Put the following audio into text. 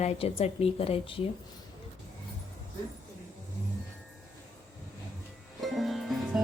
करायची, चटणी करायची.